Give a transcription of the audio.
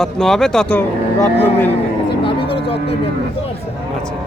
যত্ন হবে তত রত্ন মিলবে। আচ্ছা।